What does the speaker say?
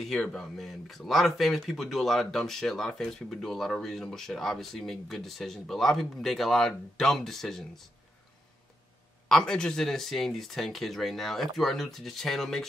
Hear about, man, because a lot of famous people do a lot of dumb shit. A lot of famous people do a lot of reasonable shit. Obviously, make good decisions, but a lot of people make a lot of dumb decisions. I'm interested in seeing these 10 kids right now. If you are new to the channel, make